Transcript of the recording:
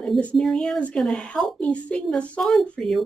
And Miss Marianne is going to help me sing the song for you.